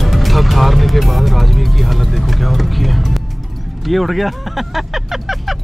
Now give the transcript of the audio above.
थक हारने के बाद राजवीर की हालत देखो क्या हो रखी है। ये उठ गया।